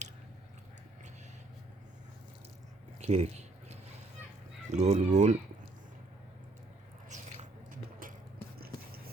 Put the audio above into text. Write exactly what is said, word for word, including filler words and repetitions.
খেয়ে দেখি, গোল গোল।